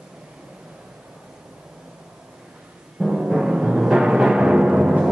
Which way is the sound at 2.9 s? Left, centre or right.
Centre.